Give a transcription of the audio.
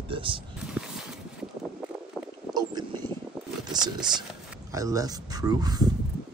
This. Open me. What this is. I left proof.